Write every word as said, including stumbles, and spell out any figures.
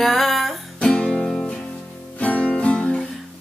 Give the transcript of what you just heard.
Na.